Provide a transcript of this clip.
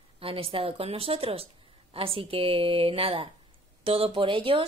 Han estado con nosotros. Así que nada, todo por ellos.